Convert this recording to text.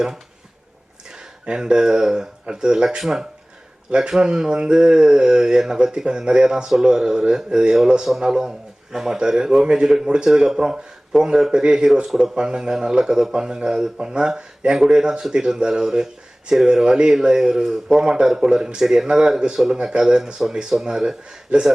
And அடுத்தது லக்ஷ்மண். லக்ஷ்மண் வந்து என்னை பற்றி கொஞ்சம் நிறையா தான் சொல்லுவார் அவர். இது எவ்வளோ சொன்னாலும் பண்ண மாட்டார். ரோமியோ ஜூலியட் முடிச்சதுக்கப்புறம் போங்க, பெரிய ஹீரோஸ் கூட பண்ணுங்க, நல்ல கதை பண்ணுங்க, அது பண்ணால் என் கூடயே தான் சுற்றிட்டு இருந்தார் அவர். சரி, வேறு வழி இல்லை, இவர் போக மாட்டார் போல இருக்குன்னு, சரி என்னதான் இருக்குது சொல்லுங்கள் கதைன்னு சொன்னார். இல்லை சார்.